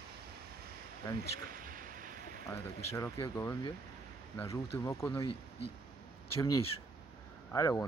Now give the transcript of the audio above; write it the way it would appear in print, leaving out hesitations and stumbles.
Samiczka. Ale takie szerokie gołębie na żółtym oko, no i ciemniejsze. Ale on.